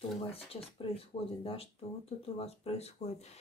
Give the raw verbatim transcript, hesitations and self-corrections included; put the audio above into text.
Что у вас сейчас происходит, да, что тут у вас происходит.